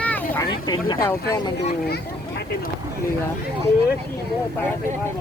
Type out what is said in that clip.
พี่เตาแค่มาดู เรือ เออขี้โม้ไป